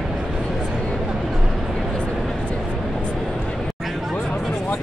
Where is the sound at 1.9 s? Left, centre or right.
Left.